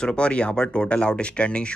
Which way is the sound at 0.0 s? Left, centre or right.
Left.